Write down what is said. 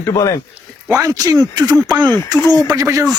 একটু বলেন। ওয়াংচিং চুচুম পাং চুচু পাচি পাচি।